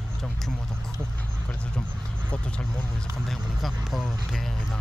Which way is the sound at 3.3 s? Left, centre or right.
Centre.